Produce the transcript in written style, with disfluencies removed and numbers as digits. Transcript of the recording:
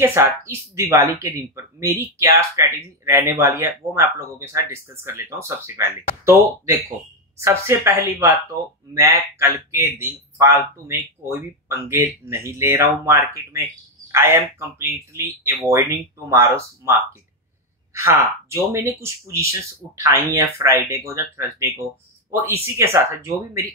के साथ इस दिवाली के दिन पर मेरी क्या स्ट्रेटेजी रहने वाली है वो मैं आप लोगों के साथ डिस्कस कर लेता हूँ। सबसे पहले तो देखो, सबसे पहली बात तो मैं कल के दिन फालतू में कोई भी पंगे नहीं ले रहा हूँ मार्केट में। I am completely avoiding tomorrow's market. हाँ, जो मैंने कुछ पोजीशंस उठाई हैं फ्राइडे को या थर्सडे को, और इसी के साथ साथ जो भी मेरी